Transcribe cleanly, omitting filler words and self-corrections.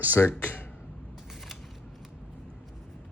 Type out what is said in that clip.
Sick.